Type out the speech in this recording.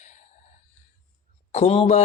கும்ப.